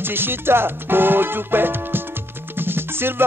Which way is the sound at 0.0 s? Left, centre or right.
Right.